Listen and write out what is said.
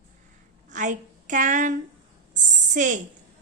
I can say.